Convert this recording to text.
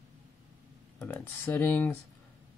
Event settings.